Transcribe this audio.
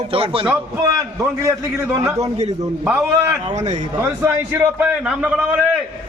54. 54. दोन गेली, यातली गेली दोन ना? दोन गेली, दोन. 52. 52 आहे. 280 रुपये. नाम नको लावा रे.